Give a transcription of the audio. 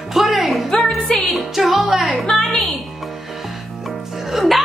Pudding. Birdseed. Chipotle. Money. No!